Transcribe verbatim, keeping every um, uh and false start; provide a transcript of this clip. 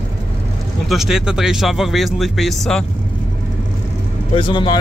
Und da steht der Drescher einfach wesentlich besser als ein normaler.